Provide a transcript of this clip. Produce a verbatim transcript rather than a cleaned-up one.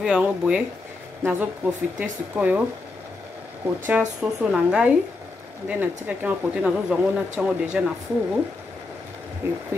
Yango boye nazoprofite sikoyo kotia soso na ngai nde natikaki yango kote, nazozwa yango, natia yango déjà na four et puis.